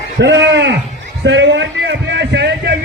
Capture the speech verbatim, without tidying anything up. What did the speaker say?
चला, सर्वांनी आपल्या शाळेच्या.